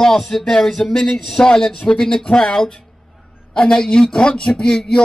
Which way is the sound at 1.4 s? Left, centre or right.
Left.